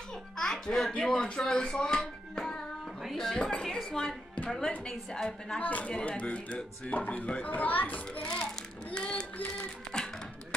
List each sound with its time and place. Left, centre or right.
0.4 s a woman's voice: centre
2.3 s child singing: centre
3.0 s speech: centre
3.3 s a child's voice: left
5.6 s speech: left
7.4 s a child's voice: left
8.2 s a child's voice: centre